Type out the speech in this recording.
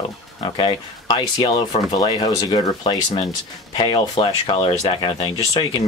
Okay, ice yellow from Vallejo is a good replacement, pale flesh colors, that kind of thing, just so you can